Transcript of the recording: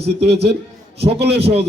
উপস্থিত রয়েছেন, সকলের সহযোগিতা।